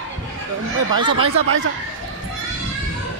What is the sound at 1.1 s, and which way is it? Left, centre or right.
Speech, right.